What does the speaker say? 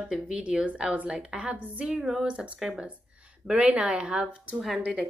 The videos, I was like, I have 0 subscribers, but right now I have 200. I